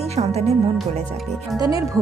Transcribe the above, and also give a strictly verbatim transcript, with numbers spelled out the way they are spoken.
সন্তানের মন গলে যাবে। সন্তানের।